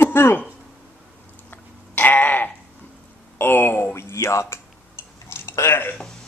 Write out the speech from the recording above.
Ah. Oh, yuck.